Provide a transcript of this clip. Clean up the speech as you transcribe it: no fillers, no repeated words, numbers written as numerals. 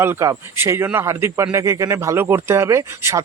Cup. সেই জন্য হার্দিক পান্ডিয়াকে এখানে ভালো করতে হবে।